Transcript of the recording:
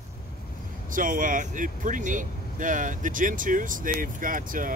So pretty neat. The Gen 2s, they've got.